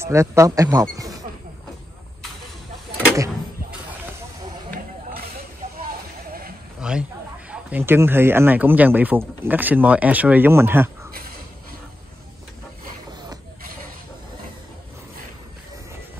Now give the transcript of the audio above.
Laptop F1. Ok. Rồi, dàn chân thì anh này cũng trang bị phục Racing Boy Air Series giống mình ha.